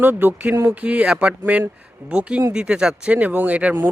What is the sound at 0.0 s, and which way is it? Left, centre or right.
Speech, right.